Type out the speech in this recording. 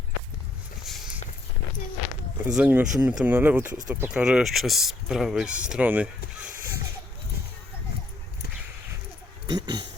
Zanim ruszymy tam na lewo, to pokażę jeszcze z prawej strony.